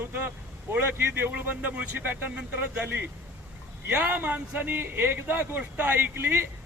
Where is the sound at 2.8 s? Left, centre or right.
Right.